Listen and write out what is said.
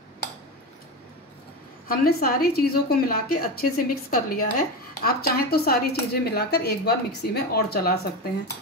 हमने सारी चीज़ों को मिला के अच्छे से मिक्स कर लिया है। आप चाहें तो सारी चीज़ें मिलाकर एक बार मिक्सी में और चला सकते हैं।